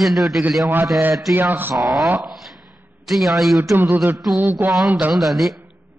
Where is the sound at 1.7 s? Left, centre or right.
Centre.